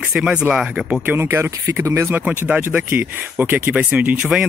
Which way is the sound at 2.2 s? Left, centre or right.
Right.